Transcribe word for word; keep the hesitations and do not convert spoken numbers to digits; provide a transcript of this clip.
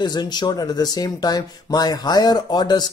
Is ensured, and at the same time my higher order.